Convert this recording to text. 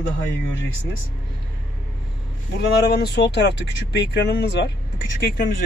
Daha iyi göreceksiniz. Buradan arabanın sol tarafta küçük bir ekranımız var. Bu küçük ekran üzerinde.